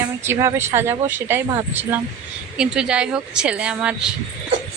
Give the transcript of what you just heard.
আমি কিভাবে সাজাবো সেটাই ভাবছিলাম, কিন্তু যাই হোক ছেলে আমার।